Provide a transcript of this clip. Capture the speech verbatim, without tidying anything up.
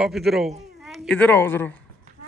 आप इधर आओ, इधर आओ जरा।